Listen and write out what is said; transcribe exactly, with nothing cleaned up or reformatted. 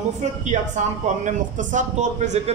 मुफरद की अक़साम को हमने मुख्तसर तौर पर ज़िक्र।